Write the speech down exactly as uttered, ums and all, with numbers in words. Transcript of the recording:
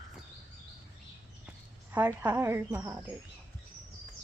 Har Har Mahadev.